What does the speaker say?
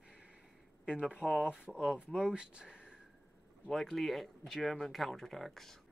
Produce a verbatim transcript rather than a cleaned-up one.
in the path of most likely German counterattacks.